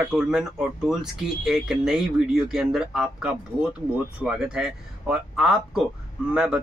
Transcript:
टूलमैन और टूल्स की एक नई वीडियो के अंदर आपका बहुत बहुत स्वागत है। और आपको मैं